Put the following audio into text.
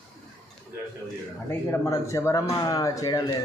పూజా సేవ చేయడం. అంటే ఇక్కడ మనకు శబరమ్మ చేయడం లేదు.